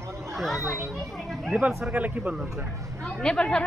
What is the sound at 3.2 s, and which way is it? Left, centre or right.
Speech, centre.